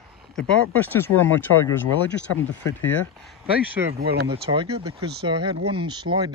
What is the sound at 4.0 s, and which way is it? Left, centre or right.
Speech, right.